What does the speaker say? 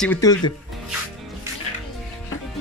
Betul tu.